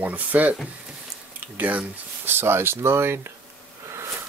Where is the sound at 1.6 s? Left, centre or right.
Right.